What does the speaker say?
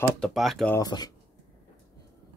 Pop the back off it.